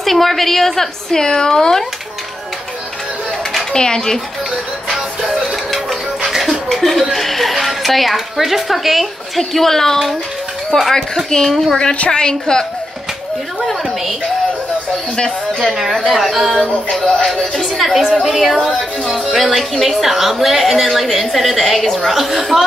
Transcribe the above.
See more videos up soon. Hey, Angie. So yeah, we're just cooking. Take you along for our cooking. We're gonna try and cook. You know what I want to make? This dinner. That, have you seen that Facebook video where like he makes the omelet and then like the inside of the egg is raw?